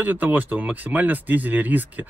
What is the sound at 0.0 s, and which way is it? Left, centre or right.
Speech, right.